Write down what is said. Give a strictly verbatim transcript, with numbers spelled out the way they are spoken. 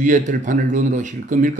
주위의 들판을 눈으로 힐끔힐끔.